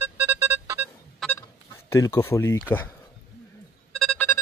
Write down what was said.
Tylko folijka.